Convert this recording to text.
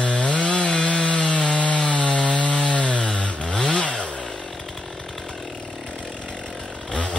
(no speech)